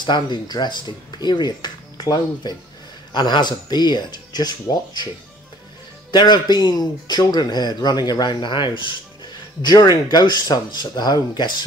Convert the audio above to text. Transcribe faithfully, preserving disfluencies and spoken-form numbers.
Standing dressed in period clothing and has a beard, just watching. There have been children heard running around the house. During ghost hunts at the home, guests